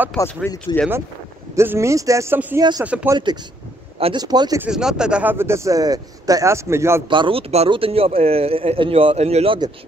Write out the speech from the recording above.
Pass freely to Yemen. This means there's some siyasa, some politics. And this politics is not that I have this. They ask me, you have barut in your luggage.